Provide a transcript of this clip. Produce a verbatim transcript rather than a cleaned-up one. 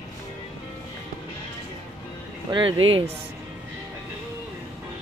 What are these?